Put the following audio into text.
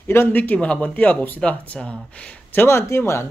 이런 느낌을 한번 띄워봅시다. 자, 저만 띄우면 안.